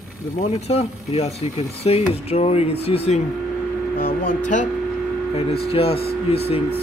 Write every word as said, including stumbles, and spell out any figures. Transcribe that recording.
The monitor, yeah, as you can see, is drawing, it's using uh, one tap, and it's just using.